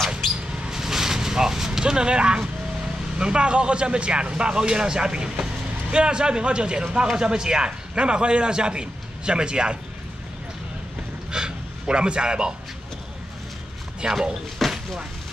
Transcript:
哦，这两个人200块，我啥欲食？200块月亮虾饼，月亮虾饼我招一个200块啥欲食？200块月亮虾饼，啥欲食？有人欲食的无？听无？